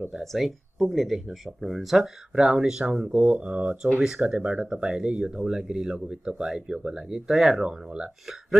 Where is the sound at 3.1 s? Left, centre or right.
Right.